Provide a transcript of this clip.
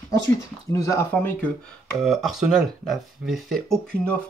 Ensuite, il nous a informé que Arsenal n'avait fait aucune offre.